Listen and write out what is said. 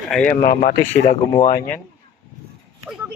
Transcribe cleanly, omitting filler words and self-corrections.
Ayan mga kamatik, sila gumawa niyan.